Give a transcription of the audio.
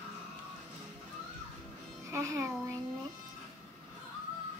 好好玩呢。